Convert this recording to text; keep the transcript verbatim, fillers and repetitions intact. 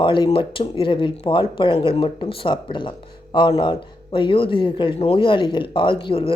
காலை மற்றும் இரவில் பால், பழங்கள் மட்டும் சாப்பிடலாம். ஆனால் வயோதிகர்கள், நோயாளிகள் ஆகியோர்.